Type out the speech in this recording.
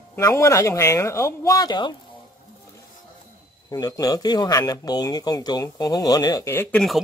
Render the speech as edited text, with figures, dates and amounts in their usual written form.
Nóng quá ở trong hàng nó ốm quá trời ốm. Được nửa ký hổ hành nè, buồn như con chuồn, con hổ ngựa nữa, cái kinh khủng.